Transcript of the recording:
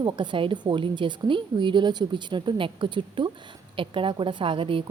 ఒక side folding చేసుకుని వీడియోలో చూపించినట్టు నెక్ చుట్టూ ఎక్కడా కూడా సాగదీయకుండా.